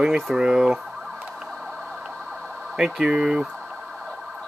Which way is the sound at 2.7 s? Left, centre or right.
Centre.